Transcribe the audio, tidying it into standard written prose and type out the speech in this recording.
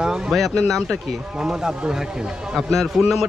ভাই, আপনার নামটা কি? মোহাম্মদ আব্দুল হাকিম। আপনার ফোন নাম্বার?